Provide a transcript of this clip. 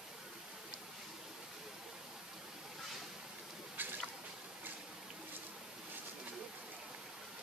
(no speech)